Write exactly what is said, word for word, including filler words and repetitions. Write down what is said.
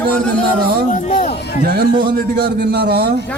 గారు తిన్నారా? జగన్మోహన్ రెడ్డి గారు తిన్నారా?